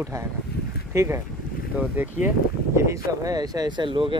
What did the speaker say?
उठाएगा, ठीक है। तो देखिए यही सब है, ऐसा ऐसा लोग हैं।